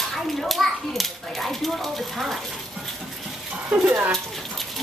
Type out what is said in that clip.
I know what cheating looks like. I do it all the time. Yeah.